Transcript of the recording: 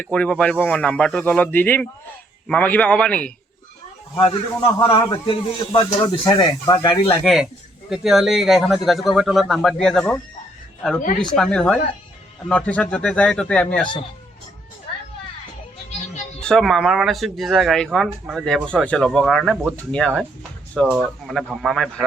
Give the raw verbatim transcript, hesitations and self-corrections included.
কৰিব পাৰিব। মই নাম্বাৰটো তলত দি দিম। মামা, কিবা ক'বা নেকি? হয়, যদি কোনো সৰহৰ ব্যক্তিয়ে যদি ক'ৰবাত যাব বিচাৰে বা গাড়ী লাগে, তেতিয়াহ'লে এই গাড়ীখনত যোগাযোগ কৰিব। তলত নাম্বাৰ দিয়া যাব। আৰু টুৰিষ্ট পাৰ্মিট হয়। নৰ্থ ইষ্টত য'তে যায় ত'তে আমি আছোঁ। চব মামাৰ মানে চুইফ্ট ডিজায়াৰ গাড়ীখন মানে ডেৰ বছৰ হৈছে ল'বৰ কাৰণে, বহুত ধুনীয়া হয়। চ' মানে ভা- মামাই ভাড়া।